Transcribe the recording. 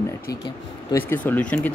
है, ठीक है। तो इसके सॉल्यूशन की।